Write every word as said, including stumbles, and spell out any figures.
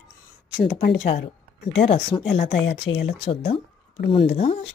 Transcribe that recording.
చింతపండు చారు అంటే రసం ఎలా తయారు చేయాలో చూద్దాం. ఇప్పుడు ముందుగా